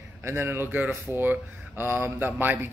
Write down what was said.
and then it'll go to 4. That might be